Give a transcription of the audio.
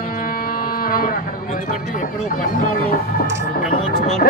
ఎందుకంటే ఎక్కడో పట్టణాల్లో బ్రహ్మోత్సవాలు.